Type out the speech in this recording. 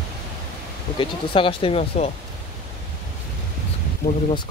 OK、ちょっと探してみますわ。戻りますか。